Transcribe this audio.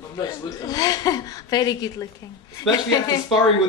I'm nice looking. Very good looking. Especially after sparring with.